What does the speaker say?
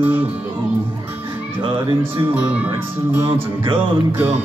Got into a accident and gone.